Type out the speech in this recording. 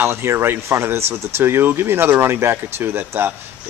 Here right in front of us with the two of you. Give me another running back or two that